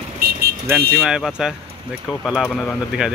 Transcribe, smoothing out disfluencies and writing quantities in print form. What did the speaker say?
Agency में आए पाछा देखो, पहला अपने अंदर दिखाई दे।